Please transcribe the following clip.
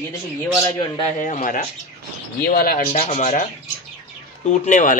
ये देखिए, ये वाला जो अंडा है हमारा, ये वाला अंडा हमारा टूटने वाला।